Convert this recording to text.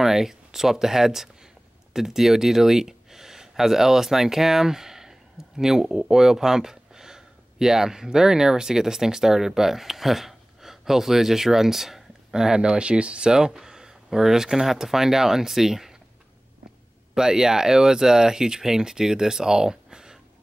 When I swapped the heads, did the DOD delete. Has an LS9 cam, new oil pump. Yeah, very nervous to get this thing started, but hopefully it just runs and I have no issues. So we're just gonna have to find out and see. But yeah, it was a huge pain to do this all.